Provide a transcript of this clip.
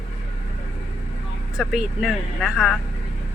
Speed 1นะคะ